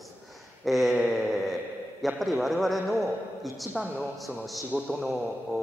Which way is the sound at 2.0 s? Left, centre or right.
Centre.